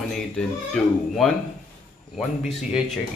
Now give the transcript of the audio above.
Nominated to one BCH.